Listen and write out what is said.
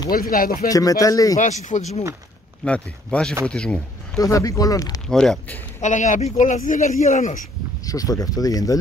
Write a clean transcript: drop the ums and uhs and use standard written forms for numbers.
Και μετά λέει βάση φωτισμού. Να τη, βάση φωτισμού. Τώρα θα μπει η κολόνα. Ωραία. Αλλά για να μπει η κολόνα αυτή δεν έρθει γερανός. Σωστό και αυτό, δεν γίνεται.